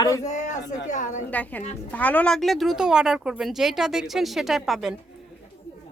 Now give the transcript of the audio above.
দেখেন, ভালো লাগলে দ্রুত অর্ডার করবেন, যেটা দেখছেন সেটাই পাবেন।